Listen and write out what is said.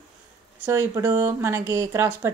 So ఇప్పుడు మనకి cross పట్టి.